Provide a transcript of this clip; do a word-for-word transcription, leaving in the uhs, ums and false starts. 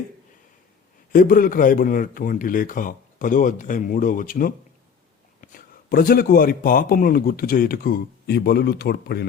హెబ్రీయులకు రాయబడినటువంటి లేఖ పదో అధ్యాయం మూడో వచనం, ప్రజలకు వారి పాపములను గుర్తు చేయుటకు ఈ బలులు తోడ్పడిన.